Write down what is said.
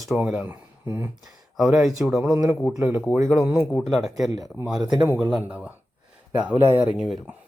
സ്ട്രോങ്ങിലാണ്. അവരെ അയച്ചു വിടും. നമ്മളൊന്നിനും കൂട്ടിലില്ല, കോഴികളൊന്നും കൂട്ടിലടക്കലില്ല, മരത്തിന്റെ മുകളിലാണ് ഉണ്ടാവുക. രാവിലെ ആയി ഇറങ്ങി വരും.